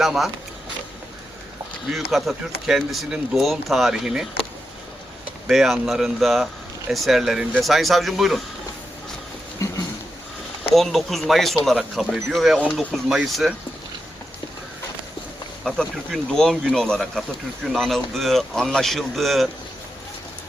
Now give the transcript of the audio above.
Ama Büyük Atatürk kendisinin doğum tarihini beyanlarında, eserlerinde, Sayın Savcım buyurun, 19 Mayıs olarak kabul ediyor ve 19 Mayıs'ı Atatürk'ün doğum günü olarak, Atatürk'ün anıldığı, anlaşıldığı,